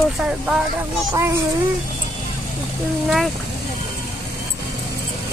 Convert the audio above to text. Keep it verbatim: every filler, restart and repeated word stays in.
साढ़े बारह में।